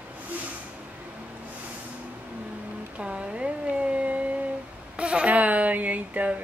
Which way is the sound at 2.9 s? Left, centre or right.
Right.